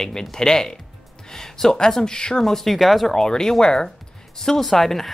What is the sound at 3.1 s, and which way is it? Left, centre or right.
Speech, centre.